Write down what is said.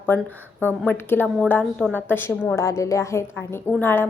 आपण मटकीला मोड आणतो ना तसे मोड आलेले आहेत. आणि उन्हाळ्या.